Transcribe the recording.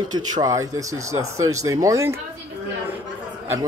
To try, this is Thursday morning. I'm